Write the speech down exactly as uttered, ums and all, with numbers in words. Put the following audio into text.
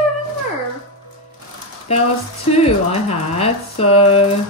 Remember. That was two I had, so.